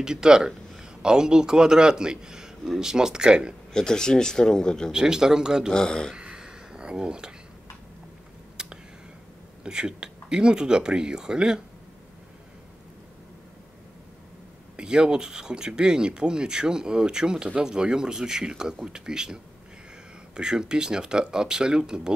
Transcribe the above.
Гитары. А он был квадратный, с мостками. Это в 72-м году. В 72-м году. Ага. Вот. Значит, и мы туда приехали. Я вот хоть тебе не помню, чем мы тогда вдвоем разучили какую-то песню. Причем песня абсолютно была.